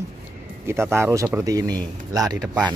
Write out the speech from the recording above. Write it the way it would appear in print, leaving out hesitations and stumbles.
Kita taruh seperti ini lah di depan.